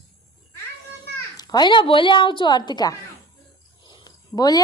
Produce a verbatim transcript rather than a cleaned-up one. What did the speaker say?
होइन, भोलि आउँछु अर्तिका, भोलि।